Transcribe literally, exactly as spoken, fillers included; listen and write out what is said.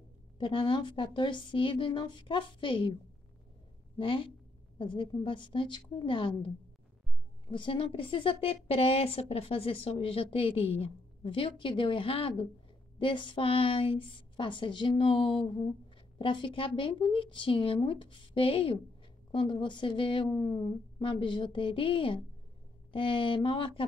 Para não ficar torcido e não ficar feio, né? Fazer com bastante cuidado. Você não precisa ter pressa para fazer sua bijuteria. Viu que deu errado? Desfaz, faça de novo, para ficar bem bonitinho. É muito feio quando você vê um, uma bijuteria é, mal acabada.